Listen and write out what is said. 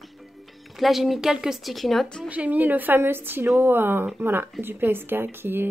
Donc là, j'ai mis quelques sticky notes. J'ai mis le fameux stylo voilà, du PSK qui est